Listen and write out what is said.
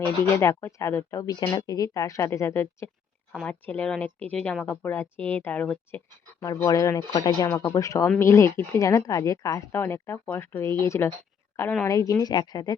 এদিকে দেখো চাদরটাও বিছানা কেচেছি, তার সাথে সাথে হচ্ছে আমার ছেলের অনেক কিছু জামা কাপড় আছে, তার হচ্ছে আমার বরের অনেক কটা জামা কাপড়, সব মিলে কিন্তু জানো তো আজকে কাজটা অনেকটা কষ্ট হয়ে গিয়েছিলো, কারণ অনেক জিনিস একসাথে।